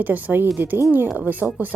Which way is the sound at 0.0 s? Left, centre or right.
Right.